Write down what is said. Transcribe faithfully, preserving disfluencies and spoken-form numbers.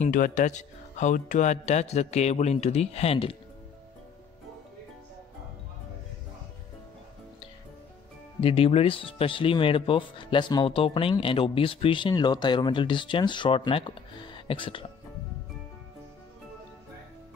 To attach how to attach the cable into the handle. The D-blade is specially made up of less mouth opening and obese patient, low thyromental distance, short neck, et cetera.